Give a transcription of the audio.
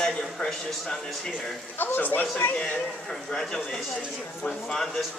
Your precious son is here. So once again, congratulations with fondest.